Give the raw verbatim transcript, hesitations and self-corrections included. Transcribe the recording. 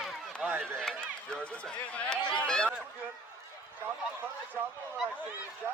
Vay be. Gördün mü? Beyaz bugün Şanlıurfa'da canlı olarak seyredeceğiz.